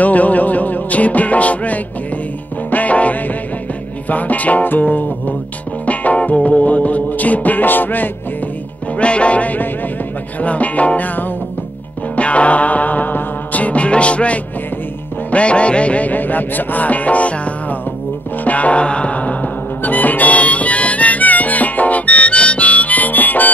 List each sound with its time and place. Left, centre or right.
0.0 s music: left
8.9 s music: left
12.2 s music: left